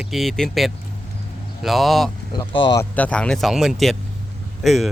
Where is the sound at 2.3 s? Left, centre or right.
Left.